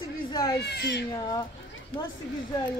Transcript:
Güzelsin ya. Nasıl güzel.